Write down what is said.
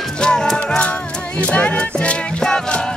Better run, you better take cover.